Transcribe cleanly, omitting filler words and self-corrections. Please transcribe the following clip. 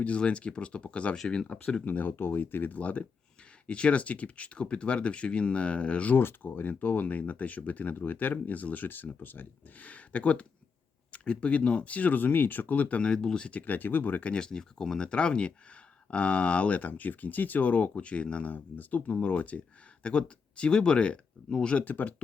Зеленський просто показав, що він абсолютно не готовий йти від влади. І ще раз тільки чітко підтвердив, що він жорстко орієнтований на те, щоб йти на другий термін і залишитися на посаді. Так от, відповідно, всі ж розуміють, що коли б там не відбулися ті кляті вибори, звісно, ні в якому не травні, але там чи в кінці цього року, чи на наступному році. Так от, ці вибори, ну, вже тепер.